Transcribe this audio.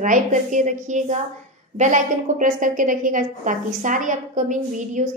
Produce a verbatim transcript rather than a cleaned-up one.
Subscribe करके रखिएगा, bell icon को प्रेस करके रखिएगा ताकि सारी अपकमिंग वीडियोस।